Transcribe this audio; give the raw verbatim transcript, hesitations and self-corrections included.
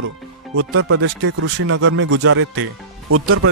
उत्तर प्रदेश के कुशीनगर में गुजारे थे। उत्तर।